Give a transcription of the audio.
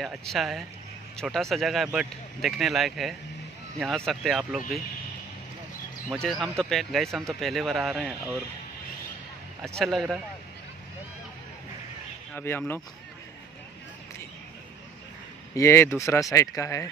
अच्छा है, छोटा सा जगह है बट देखने लायक है, यहाँ आ सकते हैं आप लोग भी। गाइस हम तो पहले बार आ रहे हैं और अच्छा लग रहा है। अभी हम लोग ये दूसरा साइड का है।